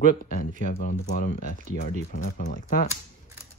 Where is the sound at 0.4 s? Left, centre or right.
Left.